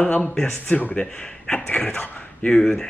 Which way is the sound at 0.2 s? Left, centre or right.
Centre.